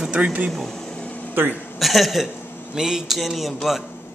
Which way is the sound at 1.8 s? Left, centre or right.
Centre.